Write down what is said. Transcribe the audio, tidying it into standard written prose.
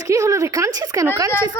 কি হলো রে, কাঁদছিস কেন, কাঁদছিস?